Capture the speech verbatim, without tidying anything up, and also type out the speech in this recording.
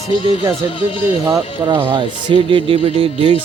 CD cassette বিক্রি হ- করা হয়। CD, DVD, disk.